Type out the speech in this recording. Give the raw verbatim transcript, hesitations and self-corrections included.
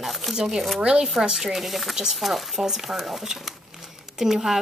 Because you'll get really frustrated if it just fall, falls apart all the time. Then you'll have